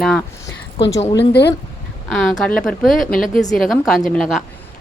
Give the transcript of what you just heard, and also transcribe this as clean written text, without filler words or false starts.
கொஞ்சம் உளுந்து, கடலைப்பருப்பு, மிளகு, சீரகம், காஞ்ச மிளகாய்.